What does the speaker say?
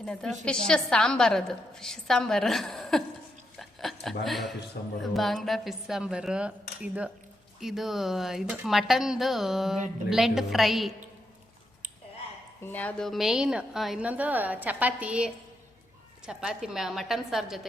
ಏನದು ಫಿಶ್ ಸಾಂಬಾರ್, ಅದು ಫಿಶ್ ಸಾಂಬಾರು. ಬಾಂಗ್ಡಾ ಫಿಶ್ ಸಾಂಬಾರು. ಬಾಂಗ್ಡಾ ಫಿಶ್ ಸಾಂಬಾರು. ಇದು ಇದು ಇದು ಮಟನ್ದು ಬ್ಲಡ್ ಫ್ರೈ. ಇನ್ಯಾವುದು ಮೇಯ್ನ್? ಇನ್ನೊಂದು ಚಪಾತಿ, ಚಪಾತಿ ಮಟನ್ ಸಾರು ಜೊತೆ.